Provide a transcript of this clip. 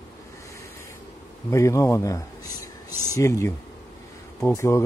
Маринованная с сельдью. Полкилограмма.